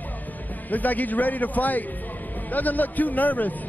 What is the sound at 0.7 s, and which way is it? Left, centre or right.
Speech, left.